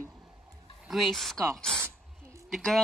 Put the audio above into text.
Grace scoffs. The girl.